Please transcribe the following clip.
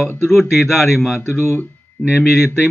သူတို့ဒေသတွေမှာ သူတို့နယ်မြေတွေသိမ်း